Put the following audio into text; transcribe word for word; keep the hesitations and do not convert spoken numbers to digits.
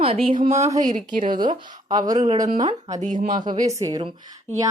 அதிகமாக இருக்கிறதோ அவர்களிடம்தான் அதிகமாகவே சேரும்.